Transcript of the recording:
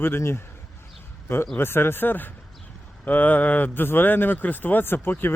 Видані в СРСР, дозволяє ними користуватися, поки ви.